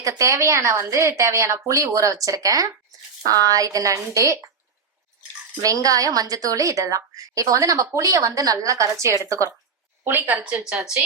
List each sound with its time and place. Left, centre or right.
0.0 s a woman's voice: right
5.6 s a woman's voice: right
10.0 s speech: right